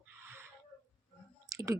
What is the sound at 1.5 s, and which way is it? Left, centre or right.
Clicking, right.